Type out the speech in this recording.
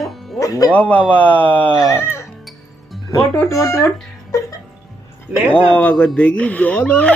ও বাবা, ওট ওট ওট ওট। ও বাবা, দেখি জল।